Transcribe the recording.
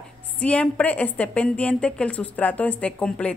Siempre esté pendiente que el sustrato esté completo.